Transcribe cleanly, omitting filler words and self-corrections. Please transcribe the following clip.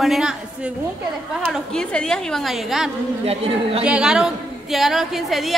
Mira, según que después a los 15 días iban a llegar. Ya tienen un año. Llegaron los 15 días.